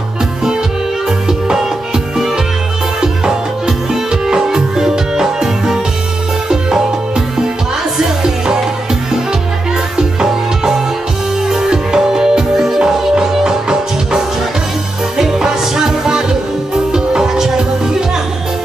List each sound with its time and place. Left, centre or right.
2.1 s music: centre
9.9 s music: centre